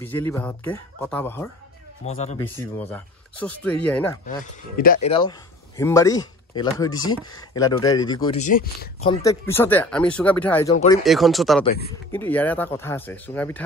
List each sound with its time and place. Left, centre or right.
0.0 s speech: centre
2.0 s speech: centre
2.4 s speech: centre
4.7 s speech: left; by 10.8 s centre
10.8 s speech: centre
11.1 s speech: centre